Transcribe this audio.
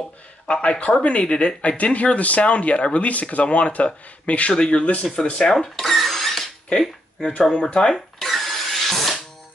I carbonated it. I didn't hear the sound yet. I released it because I wanted to make sure that you're listening for the sound. Okay, I'm going to try one more time.